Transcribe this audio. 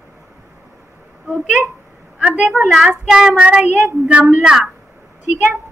Okay, अब देखो last क्या है हमारा, ये गमला, ठीक है।